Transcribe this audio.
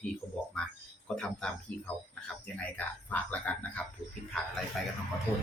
พี่เขาบอกมา ก็ทำตามพี่เขานะครับ ยังไงก็ฝากละกันนะครับ ถูกผิดพลาดอะไรไปก็ต้องขอโทษ